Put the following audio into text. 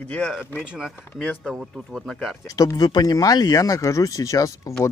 Где отмечено место вот тут вот на карте. Чтобы вы понимали, я нахожусь сейчас вот.